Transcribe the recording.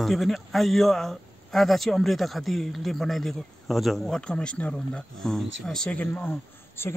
त्यो पनि यो आधा चाहिँ अमृता खातीले बनाइदिएको। हजुर। वार्ड कमिसनर हुँदा सेकेन्डमा।